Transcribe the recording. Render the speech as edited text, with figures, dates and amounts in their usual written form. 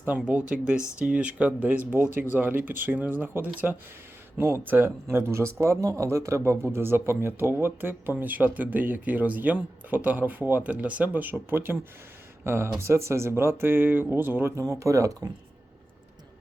Там болтик десь стієчка, десь болтик взагалі під шиною знаходиться. Ну, це не дуже складно, але треба буде запам'ятовувати, поміщати деякий роз'єм, фотографувати для себе, щоб потім все це зібрати у зворотньому порядку.